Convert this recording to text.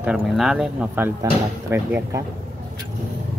Terminales, nos faltan las tres de acá.